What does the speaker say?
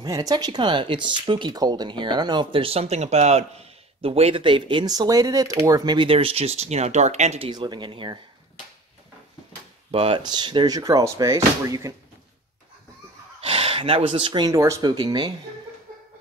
Man, it's actually kind of, it's spooky cold in here. I don't know if there's something about the way that they've insulated it, or if maybe there's just, you know, dark entities living in here. But there's your crawl space where you can... And that was the screen door spooking me.